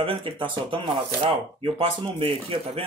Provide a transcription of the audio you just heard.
Tá vendo que ele tá soltando na lateral? E eu passo no meio aqui, ó, tá vendo?